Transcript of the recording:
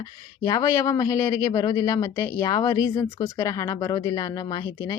ಯಾವ ಯಾವ ಮಹಿಳೆಯರಿಗೆ ಬರೋದಿಲ್ಲ ಮತ್ತು ಯಾವ ರೀಸನ್ಸ್ಗೋಸ್ಕರ ಹಣ ಬರೋದಿಲ್ಲ ಅನ್ನೋ ಮಾಹಿತಿನ.